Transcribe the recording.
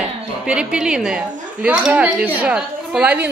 Перепелиные. Лежат, лежат. Половину.